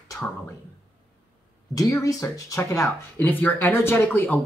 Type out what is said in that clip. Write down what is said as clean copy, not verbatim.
Tourmaline. Do your research, check it out. And if you're energetically